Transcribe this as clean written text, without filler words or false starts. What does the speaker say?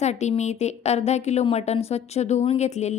साठी मी इथे अर्धा किलो मटण स्वच्छ धुवून घेतलेले.